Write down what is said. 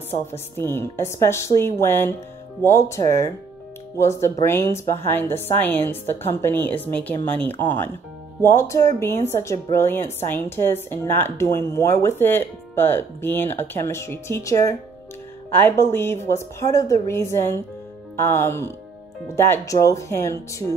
Self-esteem, especially when Walter was the brains behind the science the company is making money on. Walter being such a brilliant scientist and not doing more with it, but being a chemistry teacher, I believe was part of the reason that drove him to